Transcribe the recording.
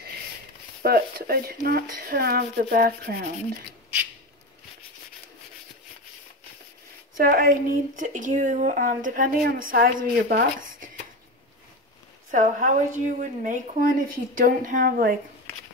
But I do not have the background. So I need you, depending on the size of your box, so how would you would make one if you don't have like